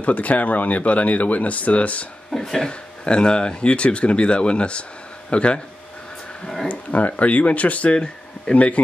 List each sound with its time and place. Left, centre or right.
0.0 s speech: left
2.3 s speech: centre
3.1 s speech: left
6.7 s speech: left
7.9 s speech: left
8.5 s speech: left